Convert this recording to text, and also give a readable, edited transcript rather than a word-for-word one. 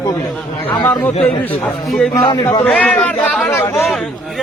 আমার মতো এই শাস্তি এই।